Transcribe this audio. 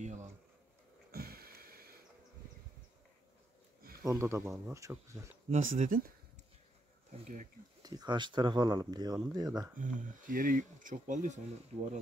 İyi alalım. Onda da bal var. Çok güzel. Nasıl dedin? Tam gerek yok. Karşı tarafa alalım diyor onu da ya da. Diğeri çok ballıysa onu duvara.